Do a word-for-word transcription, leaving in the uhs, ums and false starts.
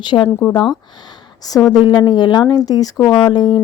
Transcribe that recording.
కూడా. సో దీనిని ఎలా నేను తీసుకోవాలి?